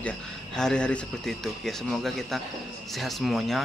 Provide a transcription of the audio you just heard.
Hari-hari seperti itu. Ya, semoga kita sehat semuanya.